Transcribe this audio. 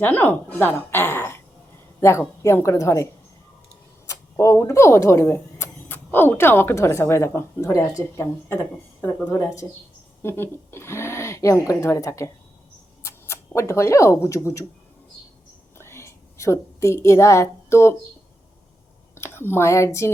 জানো, দাঁড়াও, হ্যাঁ দেখো কেমন করে ধরে। ও উঠবে, ও ধরবে, ও উঠে আমাকে ধরে থাকবে। দেখো ধরে আছে কেমন, এ দেখো, এ দেখো ধরে আছে, এরকম করে ধরে থাকে। ও ধরলে ও বুঝু বুঝু। সত্যি এরা এত মায়ার জিনিস।